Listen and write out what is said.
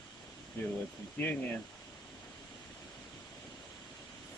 Первое цветение.